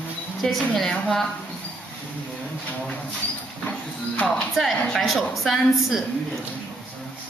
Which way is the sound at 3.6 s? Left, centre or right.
Left.